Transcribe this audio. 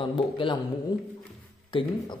Toàn bộ cái lòng mũ kính ở